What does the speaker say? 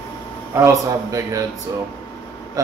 I also have a big head, so.